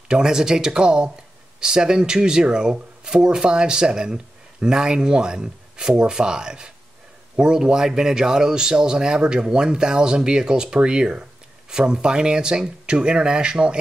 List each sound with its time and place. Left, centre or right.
0.1 s a man's voice: centre